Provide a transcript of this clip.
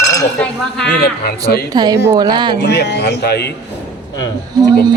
นี่แหละผ่านไทย ศพไทยโบราณ ผมเรียกผ่านไทย ที่ผม